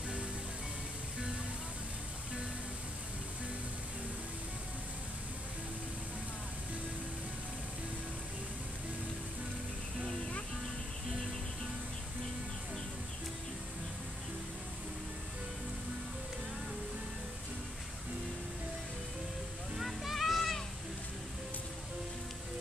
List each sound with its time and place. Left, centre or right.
19.8 s music: centre